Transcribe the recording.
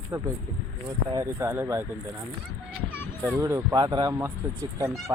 मस्तपैकी रोज तयारी चालू आहे बायकून त्यांना आम्ही. तर व्हिडिओ पाहत राहा, मस्त चिकन.